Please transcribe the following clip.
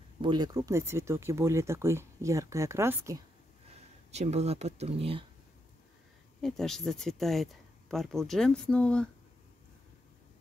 Более крупный цветок и более такой яркой окраски, чем была петуния. Это аж зацветает Purple Gem снова.